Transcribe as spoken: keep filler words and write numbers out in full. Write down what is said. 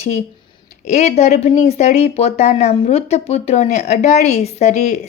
એ દર્ભની સળી પોતાના મૃત પુત્રોને અડાડી શરીર.